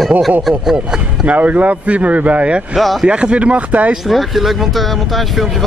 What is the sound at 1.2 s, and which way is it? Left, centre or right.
Speech, right.